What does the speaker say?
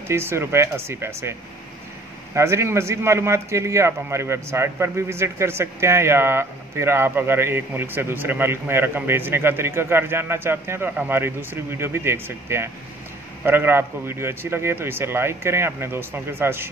30 रुपये 80 पैसे। नाज़रीन, मज़ीद मालूमात के लिए आप हमारी वेबसाइट पर भी विज़िट कर सकते हैं, या फिर आप अगर एक मुल्क से दूसरे मुल्क में रकम भेजने का तरीक़ाकार जानना चाहते हैं तो हमारी दूसरी वीडियो भी देख सकते हैं। और अगर आपको वीडियो अच्छी लगे तो इसे लाइक करें, अपने दोस्तों के साथ।